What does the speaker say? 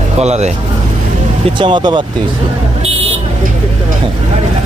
কলারে ইচ্ছা মতো বাড়তি হয়েছে।